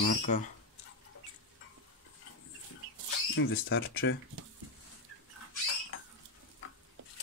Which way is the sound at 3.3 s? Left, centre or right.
Left.